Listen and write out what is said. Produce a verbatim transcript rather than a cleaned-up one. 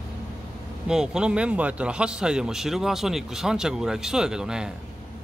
もうこのメンバーやったらはっさいでもシルバーソニックさん着ぐらい来そうやけどね。